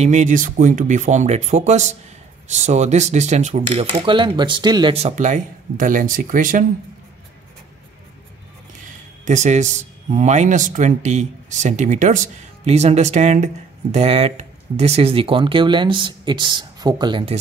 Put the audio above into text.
Image is going to be formed at focus, so this distance would be the focal length, but still let's apply the lens equation. This is minus 20 centimeters. Please understand that this is the concave lens, its focal length is